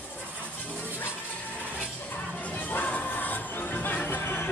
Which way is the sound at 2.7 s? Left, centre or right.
Left.